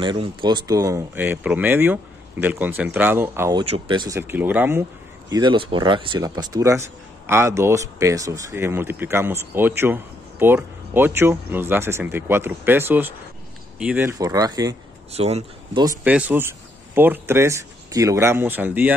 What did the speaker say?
Un costo promedio del concentrado a 8 pesos el kilogramo y de los forrajes y las pasturas a 2 pesos. Multiplicamos 8 por 8, nos da 64 pesos, y del forraje son 2 pesos por 3 kilogramos al día.